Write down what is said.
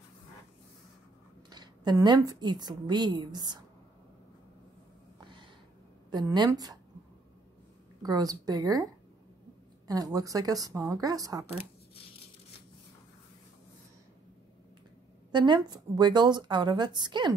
The nymph eats leaves. The nymph grows bigger and it looks like a small grasshopper. The nymph wiggles out of its skin.